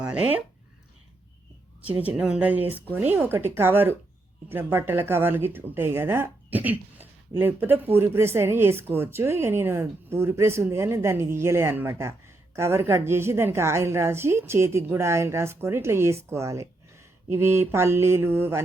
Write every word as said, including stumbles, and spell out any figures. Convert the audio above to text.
చిన్న చిన్న ఉండలు చేసుకొని ఒకటి కవరు, ఇట్లా బట్టల కవర్లు గిట్ల ఉంటాయి కదా, లేకపోతే పూరి ప్రెస్ అయినా చేసుకోవచ్చు. ఇక నేను పూరి ప్రెస్ ఉంది కానీ దాన్ని తీయలే అనమాట. కవర్ కట్ చేసి దానికి ఆయిల్ రాసి, చేతికి కూడా ఆయిల్ రాసుకొని ఇట్లా చేసుకోవాలి. ఇవి పల్లీలు.